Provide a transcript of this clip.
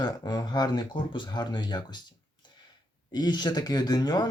Гарний корпус гарної якості. І ще такий один нюанс.